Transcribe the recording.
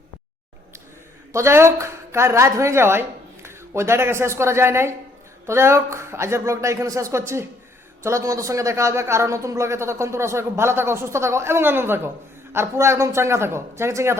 তো যাই হোক, কাল রাত হয়ে যাওয়ায় ওই দায়টাকে শেষ করা যায় নাই। তো যাই হোক, আজকের ব্লগটা এখানে শেষ করছি। চলো, তোমাদের সঙ্গে দেখা হবে আরও নতুন ব্লগে। ততক্ষণ তোমরা সবাই খুব ভালো থাকো, সুস্থ থাকো এবং আনন্দ থাকো, আর পুরো একদম চাঙ্গা থাকো, চ্যাং চেঙ্গা।